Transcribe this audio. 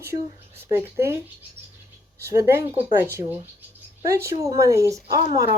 Хочу спекти швиденько печиво. Печиво в мене є.